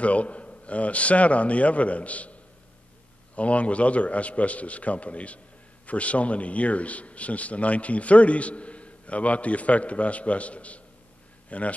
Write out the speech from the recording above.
Sat on the evidence, along with other asbestos companies, for so many years, since the 1930s, about the effect of asbestos and